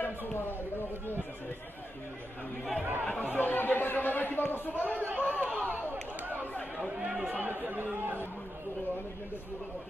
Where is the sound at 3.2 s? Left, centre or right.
Left.